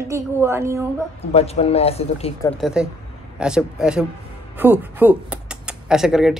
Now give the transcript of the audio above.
ठीक हुआ नहीं होगा। बचपन में ऐसे तो ठीक करते थे, ऐसे ऐसे who who ऐसे करके।